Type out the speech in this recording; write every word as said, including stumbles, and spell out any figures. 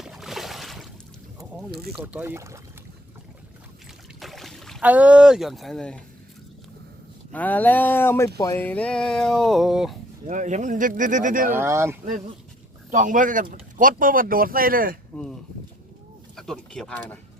เอาเอาเดี๋ยวที่เขาต่อยอีก เออหย่อนสายเลย มาแล้วไม่ปล่อยแล้ว เห็นมันยึกดึกดึกดึก นี่ จ้องเบิกกันกดปุ๊บก็โดดใส่เลย อืม ต้นเขียวพายนะ